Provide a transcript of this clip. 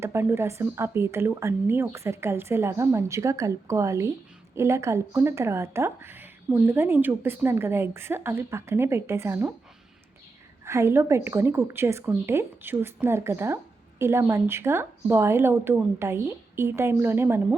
చింతపండు రసం, ఆ పీతలు అన్నీ ఒకసారి కలిసేలాగా మంచిగా కలుపుకోవాలి. ఇలా కలుపుకున్న తర్వాత ముందుగా నేను చూపిస్తున్నాను కదా ఎగ్స్, అవి పక్కనే పెట్టేశాను. హైలో పెట్టుకొని కుక్ చేసుకుంటే చూస్తున్నారు కదా, ఇలా మంచిగా బాయిల్ అవుతూ ఉంటాయి. ఈ టైంలోనే మనము.